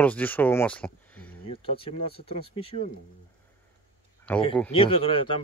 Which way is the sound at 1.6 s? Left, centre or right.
Centre.